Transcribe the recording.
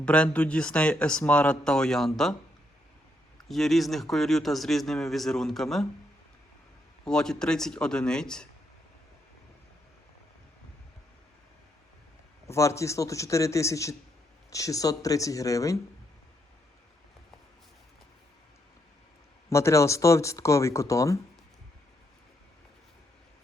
Бренду Disney Esmara та Оянда. Є різних кольорів та з різними візерунками. В лоті 30 одиниць. Вартість лоту 4630 гривень. Матеріал 100% котон.